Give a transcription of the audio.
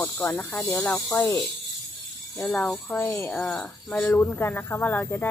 ดก่อนนะคะ เดี๋ยวเราค่อยมาลุ้นกันนะคะ ว่าเราจะได้